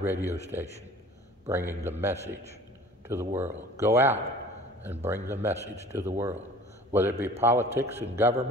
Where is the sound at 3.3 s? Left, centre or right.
Centre.